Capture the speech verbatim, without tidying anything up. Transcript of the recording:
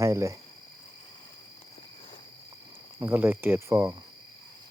ให้เลย มันก็เลยเกิดฟอง